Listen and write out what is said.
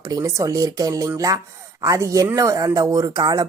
அப்படின்னு சொல்லியிருக்கேன் இல்லைங்களா? அது என்ன அந்த ஒரு கால